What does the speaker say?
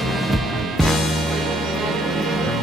(no speech)